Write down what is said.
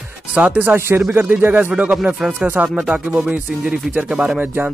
साथ ही साथ शेयर भी कर दीजिएगा इस वीडियो को अपने फ्रेंड्स के साथ में, ताकि वो भी इस इंजरी फीचर के बारे में जान।